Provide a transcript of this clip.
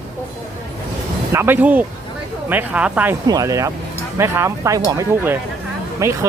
นับไม่ถูก แม่ค้าใส่หัวเลยครับแม่ค้าใส่หัวไม่ถูกเลย ไม่เค